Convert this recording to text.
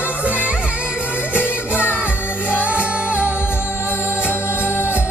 El último adiós.